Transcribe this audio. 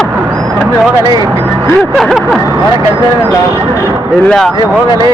ಸುಮ್ಮನೆ ಹೋಗಲಿ, ಕೆಲಸ ಇಲ್ಲ. ಇಲ್ಲ. ಏ, ಹೋಗಲಿ.